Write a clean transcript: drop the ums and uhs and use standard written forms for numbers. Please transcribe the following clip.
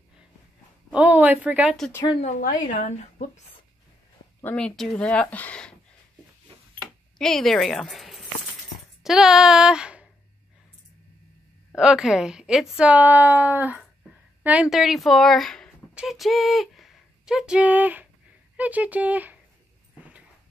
Oh, I forgot to turn the light on. Whoops. Let me do that. Hey, there we go. Ta-da! Okay, it's 9:34. Gigi! Gigi! Hi, Gigi.